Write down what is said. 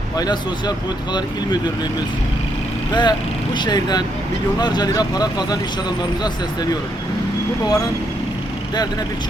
Aile Sosyal Politikalar İl Müdürlüğümüz ve bu şehirden milyonlarca lira para kazanan iş adamlarımıza sesleniyorum. Bu babanın derdine bir